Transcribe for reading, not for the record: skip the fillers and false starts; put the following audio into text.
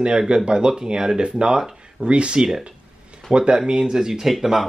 They are good by looking at it. If not, reseat it. What that means is you take them out.